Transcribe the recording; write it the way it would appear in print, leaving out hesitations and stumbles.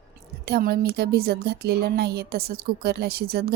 त्यामुळे मी काय भिजत घातलेलं नाही आहे, तसंच कुकरला शिजत.